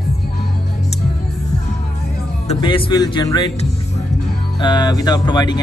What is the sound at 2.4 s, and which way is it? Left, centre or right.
Speech, left.